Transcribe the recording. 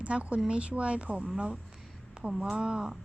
ถ้าคุณไม่ช่วยผมแล้ว ผมก็